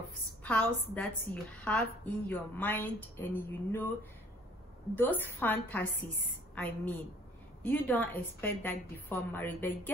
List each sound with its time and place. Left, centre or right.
0.4 s a woman's voice: centre
4.9 s a woman's voice: centre